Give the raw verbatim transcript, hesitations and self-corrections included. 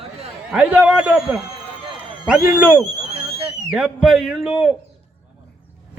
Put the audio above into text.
ఐదో వార్డు పది ఇండ్లు, డెబ్బై ఇండ్లు.